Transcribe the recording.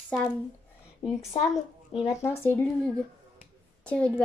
Luxam, mais maintenant c'est Lug.